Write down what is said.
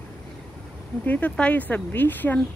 Dito tayo sa Bishan.